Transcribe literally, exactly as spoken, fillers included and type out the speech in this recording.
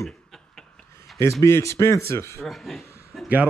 It's be expensive. Right. Got